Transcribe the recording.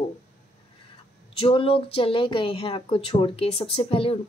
जो लोग चले गए हैं आपको छोड़ के, सबसे पहले उनको।